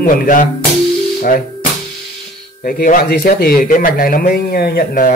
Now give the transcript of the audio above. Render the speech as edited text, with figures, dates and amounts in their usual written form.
Nguồn ra. Đây. Đấy, khi các bạn reset thì cái mạch này nó mới nhận là.